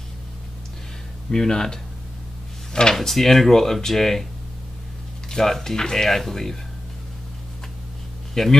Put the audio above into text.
Mu naught. Oh, it's the integral of J dot dA, I believe. Yeah, mu